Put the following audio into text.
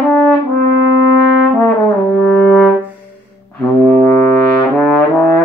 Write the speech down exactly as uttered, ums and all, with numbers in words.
(no speech)